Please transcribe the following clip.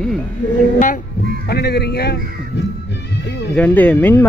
பண்ணினுக்கிறீங்க. இது வந்து மின்.